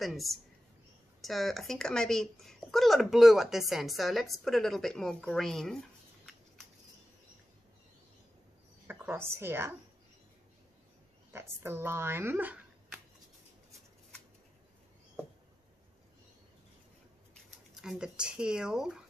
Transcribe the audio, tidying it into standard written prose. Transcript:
So I think maybe I've got a lot of blue at this end, so let's put a little bit more green across here. That's the lime. And the teal.